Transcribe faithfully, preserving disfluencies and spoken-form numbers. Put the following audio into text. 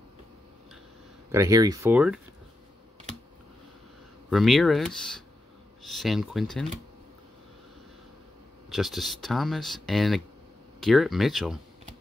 Got a Harry Ford, Ramirez, San Quentin, Justice Thomas, and a Garrett Mitchell.